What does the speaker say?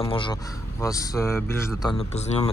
Можу вас більш детально познайомити.